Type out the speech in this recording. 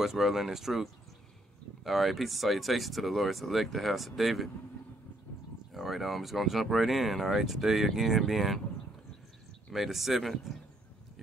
Where I learn this truth. All right, peace and salutation to the Lord's elect, the house of David. All right, I'm just gonna jump right in. All right, today again being May the 7th.